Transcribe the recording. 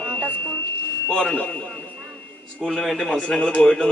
പോകാറുണ്ട്. സ്കൂളിന് വേണ്ടി മത്സരങ്ങൾ പോയിട്ട്.